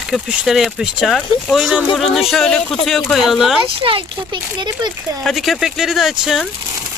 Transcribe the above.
Köpüşlere yapışacak. Oyun hamurunu şöyle kutuya koyalım. Arkadaşlar, köpeklere bakın. Hadi köpekleri de açın.